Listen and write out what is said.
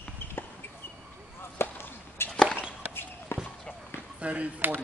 30-40.